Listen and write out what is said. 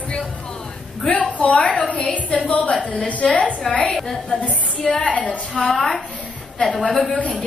Grilled corn. Grilled corn, okay, simple but delicious, right? The sear and the char that the Weber Grill can give.